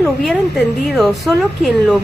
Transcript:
Lo hubiera entendido, solo quien lo